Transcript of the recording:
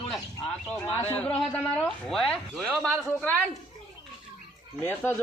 આ તો મારે આ છોકરો હે તમારો? ઓય, જોયો મારા છોકરાને? મેં તો.